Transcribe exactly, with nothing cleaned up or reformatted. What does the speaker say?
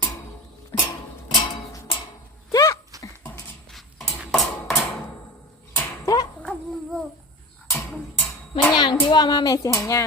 จ๊ะ จ๊ะ มาย่างพี่ว่ามาแม่สิหาย่าง.